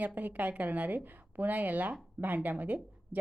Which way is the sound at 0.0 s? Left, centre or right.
Right.